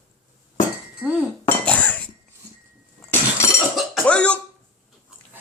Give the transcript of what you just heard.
Oi.